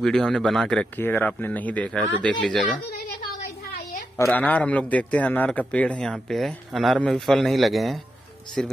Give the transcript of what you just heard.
Video हमने बना के रखी है, अगर आपने नहीं देखा है तो देख लीजिएगा। और अनार हम लोग देखते हैं, अनार का पेड़ है यहाँ पे है, अनार में भी फल नहीं लगे हैं, सिर्फ।